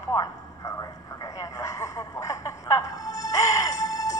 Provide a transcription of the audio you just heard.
Porn. Oh, right. Okay. Yes. Yeah. Well,